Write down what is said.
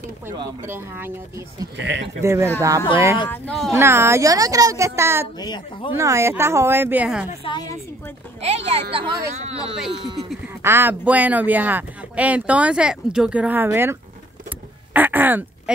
53 años, dice. De verdad, pues. No, yo no creo que está... No, ella está joven, vieja. Ella está joven, no. Ah, bueno, vieja. Entonces, yo quiero saber...